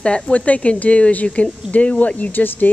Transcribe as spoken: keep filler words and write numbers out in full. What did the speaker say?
That what they can do is you can do what you just did.